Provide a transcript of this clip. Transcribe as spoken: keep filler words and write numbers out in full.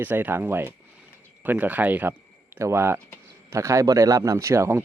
ใส่ถังไว้ เพิ่นก็ไข่ครับ แต่ว่า ถ้าไข่บ่ได้รับน้ำเชื้อของ